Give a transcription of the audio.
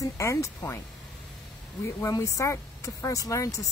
An end point. When we start to first learn to